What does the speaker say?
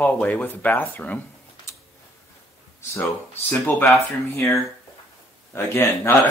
Hallway with a bathroom. So simple bathroom here. Again, not